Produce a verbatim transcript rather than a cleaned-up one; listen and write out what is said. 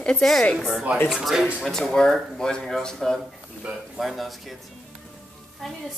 It's Eric's. It's Went to, went to work, Boys and Girls Club. You bet. Learn those kids. I need to.